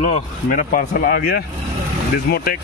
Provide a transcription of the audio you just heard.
लो मेरा पार्सल आ गया डिस्मोटेक।